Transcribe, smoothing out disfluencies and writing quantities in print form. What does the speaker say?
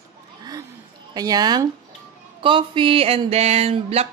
Kanyang coffee and then black.